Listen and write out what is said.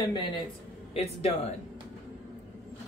Minutes, it's done.